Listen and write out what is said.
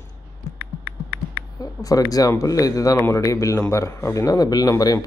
For example இதுதான் நம்மளுடைய bill number அப்படின்னா அந்த பில் நம்பரையும்.